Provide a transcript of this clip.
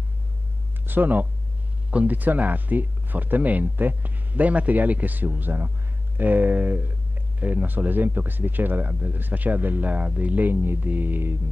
Sono condizionati fortemente dai materiali che si usano. Non so, l'esempio che si faceva dei legni di